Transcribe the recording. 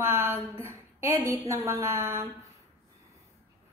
Mag-edit ng mga